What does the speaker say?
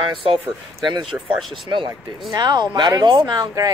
Sulfur. So that means your farts should smell like this. No, mine Not at all? Smell great.